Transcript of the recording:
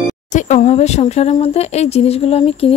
সেই অভাবের সংসারের মধ্যে এই জিনিসগুলো আমি কিনে।